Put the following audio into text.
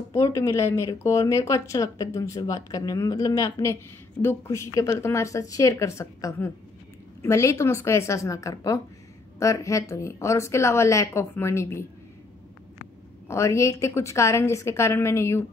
Support मिला है मेरे को और मेरे को अच्छा लगता है तुमसे बात करने में। मतलब मैं अपने दुख खुशी के पल तुम्हारे साथ शेयर कर सकता हूँ, भले ही तुम उसको एहसास ना कर पाओ, पर है तो नहीं। और उसके अलावा lack of money भी। और ये इतने कुछ कारण जिसके कारण मैंने।